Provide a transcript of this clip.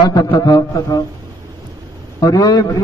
पड़ता था और ये।